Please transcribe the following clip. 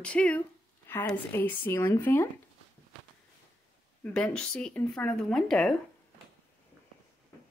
2 has a ceiling fan, bench seat in front of the window.